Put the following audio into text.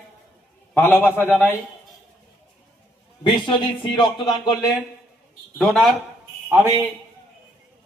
ভালোবাসা জানাই। বিশ্বজিৎ সিং রক্তদান করলেন, ডোনার। আমি।